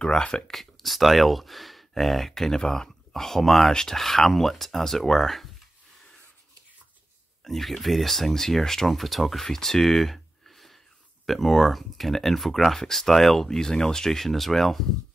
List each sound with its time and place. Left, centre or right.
0.2 s speech: left
0.5 s speech: centre
3.7 s speech: centre
4.0 s speech: centre
7.4 s speech: centre
9.5 s a sound: centre
11.2 s speech: centre